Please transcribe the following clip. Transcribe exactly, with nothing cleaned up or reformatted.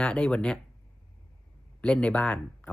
นะได้วันเนี้ย เล่นในบ้าน